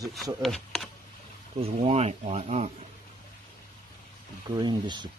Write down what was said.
It sort of goes white like that. The green disappears.